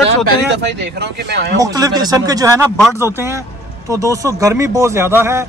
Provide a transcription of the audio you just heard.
होते हैं। पहली दफा ही देख रहा हूँ कि मैं आया हूँ। मुख्तलिफ किस्म के जो है ना बर्ड्स होते हैं। तो दोस्तों गर्मी बहुत ज़्यादा है।